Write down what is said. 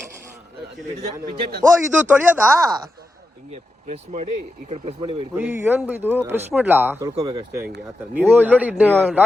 ಓ, ಇದು ತೊಳೆಯೋದಾ? ಹಿಂಗೆ ಪ್ರೆಸ್ ಮಾಡಿ, ಈ ಕಡೆ ಪ್ರೆಸ್ ಮಾಡಿ. ಏನ್ ಇದು ಪ್ರೆಸ್ ಮಾಡ್ಲಾ? ತೊಳ್ಕೊಬೇಕಷ್ಟೇ, ಹಂಗೆ ಆ ಥರ. ಓ, ಇಲ್ಲಿ ನೋಡಿ.